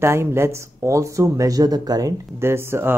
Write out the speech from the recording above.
Time, let's also measure the current. This